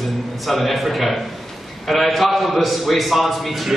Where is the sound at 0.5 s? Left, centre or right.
Centre.